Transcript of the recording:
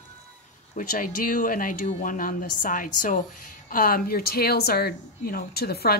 which I do, and I do one on the side. So your tails are, you know, to the front.